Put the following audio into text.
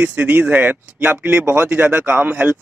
Series है ये आपके लिए बहुत ही ज़्यादा काम हेल्प।